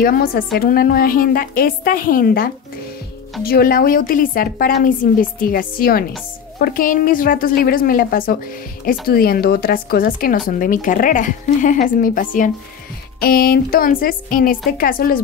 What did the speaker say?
Vamos a hacer una nueva agenda. Esta agenda yo la voy a utilizar para mis investigaciones, porque en mis ratos libres me la paso estudiando otras cosas que no son de mi carrera. Es mi pasión. Entonces, en este caso les